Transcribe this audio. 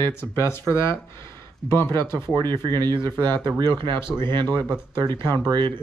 It's the best for that. Bump it up to 40 if you're going to use it for that. The reel can absolutely handle it, but the 30-pound braid